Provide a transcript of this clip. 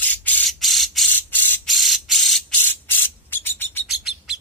(no speech)